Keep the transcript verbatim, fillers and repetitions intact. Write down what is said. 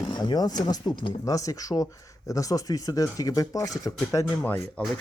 А нюанси наступні. У нас, якщо насос стоїть сюди тільки байпасичок, питань немає. Але